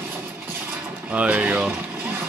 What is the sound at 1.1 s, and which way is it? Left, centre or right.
Speech, right.